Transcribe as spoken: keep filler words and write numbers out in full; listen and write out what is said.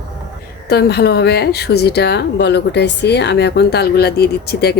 তো আমি ভালোভাবে সুজিটা বলক উঠাইছি। আমি এখন তালগুলা দিয়ে দিচ্ছি। দেখেন।